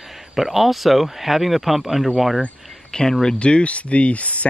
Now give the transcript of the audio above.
But also, having the pump underwater can reduce the